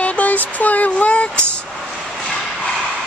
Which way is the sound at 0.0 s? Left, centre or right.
Left.